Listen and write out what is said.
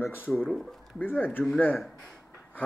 Meksuru bize cümle.